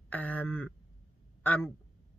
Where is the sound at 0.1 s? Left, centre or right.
Centre.